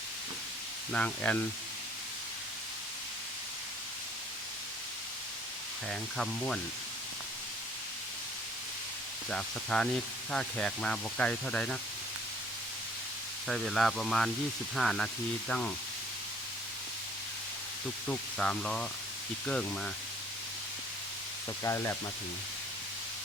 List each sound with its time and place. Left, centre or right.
0.9 s speech: centre
5.9 s speech: centre
9.3 s speech: centre
13.5 s speech: centre
18.1 s speech: centre
21.6 s speech: centre